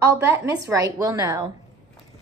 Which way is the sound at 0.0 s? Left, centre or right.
Centre.